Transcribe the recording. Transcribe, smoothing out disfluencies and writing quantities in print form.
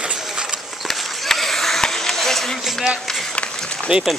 Who's in net? Nathan.